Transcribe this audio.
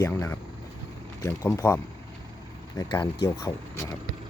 ยงนะครับ เตรียมความพร้อม ในการเกี่ยวข้าวนะครับ